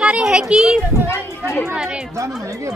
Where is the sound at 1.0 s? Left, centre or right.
Left.